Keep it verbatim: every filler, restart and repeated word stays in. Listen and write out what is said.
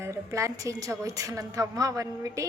ಆದರೆ plan change ಆಗೋಯ್ತು. ನನ್ನ ತಮ್ಮ ಬಂದ್ಬಿಟ್ಟು.